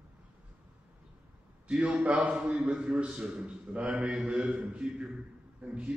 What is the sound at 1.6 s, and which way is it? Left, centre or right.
Speech, right.